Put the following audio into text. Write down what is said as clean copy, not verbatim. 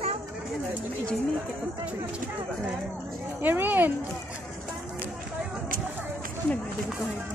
Erin! Nagdadali ko.